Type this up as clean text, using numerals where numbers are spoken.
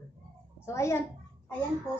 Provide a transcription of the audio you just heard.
So, ayan. Ayan po.